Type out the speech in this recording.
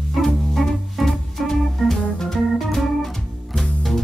(no speech)